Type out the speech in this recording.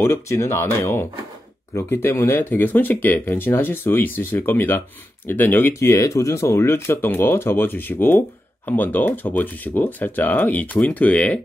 어렵지는 않아요. 그렇기 때문에 되게 손쉽게 변신하실 수 있으실 겁니다. 일단 여기 뒤에 조준선 올려주셨던 거 접어주시고 한 번 더 접어주시고 살짝 이 조인트에